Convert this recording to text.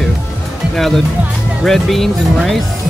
Now the red beans and rice.